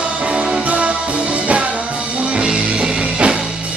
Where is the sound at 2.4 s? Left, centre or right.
Right.